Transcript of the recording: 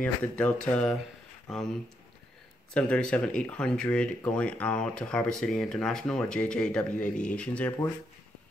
We have the Delta 737-800 going out to Harbor City International or JJW Aviation's Airport.